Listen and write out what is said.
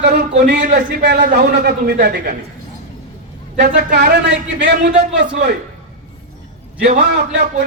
करून कोणीही लसी प्यायला जाऊ नका तुम्ही त्या ठिकाणी. त्याचं कारण आहे की बेमुदत बसलोय. जेव्हा आपल्या.